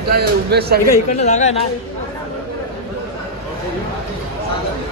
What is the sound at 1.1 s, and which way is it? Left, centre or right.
Speech, left.